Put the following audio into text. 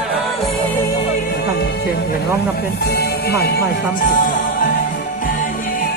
你看远方那边卖商品的。